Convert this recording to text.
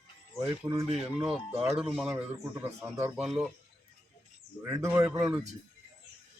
వైపు నుండి ఎన్నో దాడులు మనం ఎదుర్కొంటున్న సందర్భంలో రెండు వైపుల నుంచి.